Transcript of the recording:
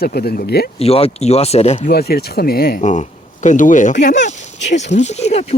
있었거든 거기에. 유아세례. 유아세례 처음에. 그 누구예요? 그게 아마 최선숙이가.